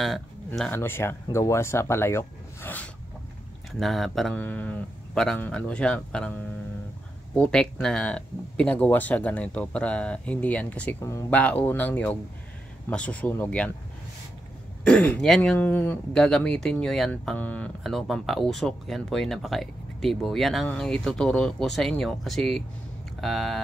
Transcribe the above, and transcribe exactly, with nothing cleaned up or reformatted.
Na ano siya, gawa sa palayok na parang parang ano siya, parang putek na pinagawa siya ganito para hindi yan, kasi kung bao ng niyog masusunog yan. Yan yung gagamitin nyo yan pang ano, pampausok. Yan po yung napaka-epektibo. Yan ang ituturo ko sa inyo kasi uh,